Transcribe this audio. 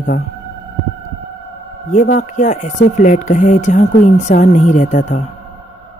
ये वाक़या ऐसे फ्लैट का है जहां कोई इंसान नहीं रहता था।